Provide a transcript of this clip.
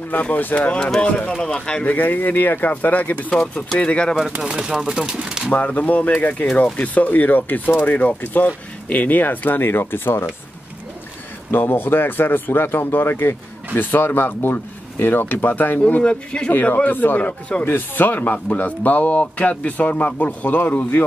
نباشه نمی‌شه دیگه. این یک کفتره که بسیار سفره دیگه رو براتون نشان بدم. مردم ها می‌گه که عراقی سار، عراقی سار، عراقی سار. اینی اصلا عراقی سار است. نام خدا یک سر صورت هم داره که بسیار مقبول. عراقی پتین بود، عراقی سار بسیار مقبول است، با واقعیت بسیار مقبول. خدا روزی.